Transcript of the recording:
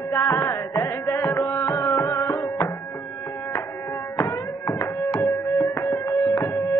காதகரோ.